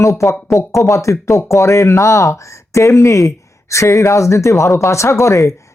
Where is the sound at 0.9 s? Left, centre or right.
Left.